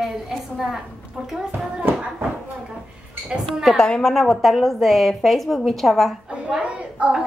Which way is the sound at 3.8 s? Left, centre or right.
Centre.